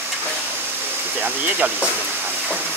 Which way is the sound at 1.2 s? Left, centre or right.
Right.